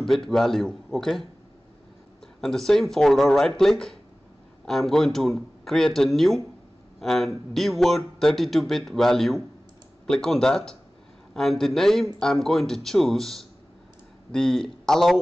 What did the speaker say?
Bit value. Okay, and the same folder, right click, I'm going to create a new and DWORDs 32-bit value. Click on that, and the name I'm going to choose the allow